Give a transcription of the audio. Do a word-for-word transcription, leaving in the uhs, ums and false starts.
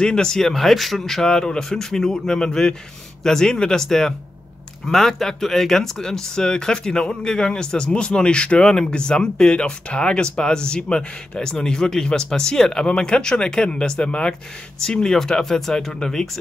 Sehen das hier im Halbstundenchart oder fünf Minuten, wenn man will. Da sehen wir, dass der Markt aktuell ganz, ganz äh, kräftig nach unten gegangen ist. Das muss noch nicht stören. Im Gesamtbild auf Tagesbasis sieht man, da ist noch nicht wirklich was passiert. Aber man kann schon erkennen, dass der Markt ziemlich auf der Abwärtsseite unterwegs